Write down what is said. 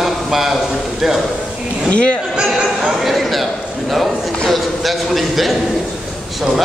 Compromise with the devil. Yeah. On any level, you know, because that's what he's there for. So.